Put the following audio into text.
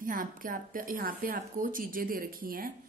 यहाँ पे आपको चीजें दे रखी हैं।